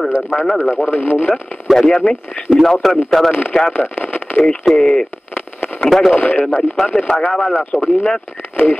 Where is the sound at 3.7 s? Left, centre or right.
Left.